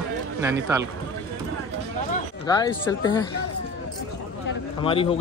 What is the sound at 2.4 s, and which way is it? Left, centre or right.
Speech, centre.